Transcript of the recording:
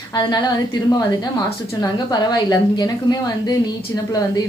அதனால வந்து திரும்ப வந்துட்டேன். மாஸ்டர் சொன்னாங்க, பரவாயில்ல, எனக்குமே வந்து நீ சின்ன பிள்ளை வந்து.